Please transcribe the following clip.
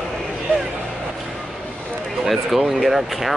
Let's go and get our camera.